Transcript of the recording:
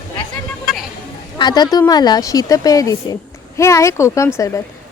आता तुम्हाला शीतपेय दिसेल. हे आहे कोकम सरबत.